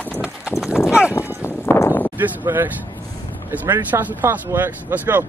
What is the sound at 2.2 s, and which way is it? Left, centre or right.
Speech, right.